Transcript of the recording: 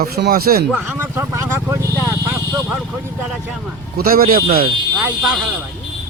সবসময় আসেন? ও আমার সব বাধা খরিদ্দার, 500 ঘর খরিদ্দার আছে আমার। কোথায় বাড়ি আপনার? এই পাখালা বাড়ি।